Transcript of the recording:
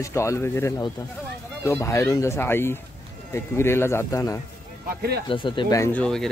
Stall वगैरे लावतात किंवा बाहेरून जसं आई एकविरेला जाताना जसं ते बँजो वगैरे.